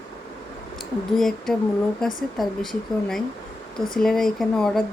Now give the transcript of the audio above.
দুই একটা লোক আছে, তার বেশি কেউ নাই। তো ছেলেরা এখানে অর্ডার।